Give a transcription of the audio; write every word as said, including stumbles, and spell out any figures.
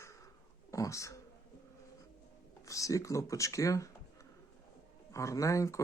Ось. Всі кнопочки гарненько.